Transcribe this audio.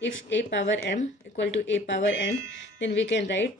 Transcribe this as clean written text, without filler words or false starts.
If a power m equal to a power n, then we can write